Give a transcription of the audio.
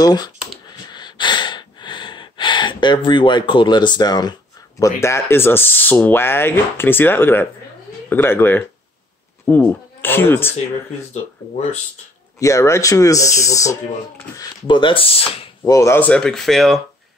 Every white code let us down. But that is a swag. Can you see that? Look at that. Look at that glare. Ooh, cute. Say Raichu is the worst. Yeah, Raichu is Pokemon. But that's, whoa, that was an epic fail.